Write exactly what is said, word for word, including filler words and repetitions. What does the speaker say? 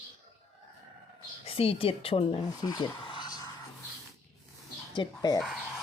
สี่เจ็ดชนนะสี่เจ็ด เจ็ดแปด